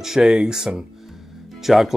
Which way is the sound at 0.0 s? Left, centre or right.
Centre.